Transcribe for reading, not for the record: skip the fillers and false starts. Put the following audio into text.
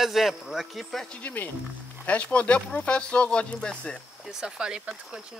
Exemplo, aqui perto de mim. Respondeu pro professor Gordinho BC. Eu só falei pra tu continuar.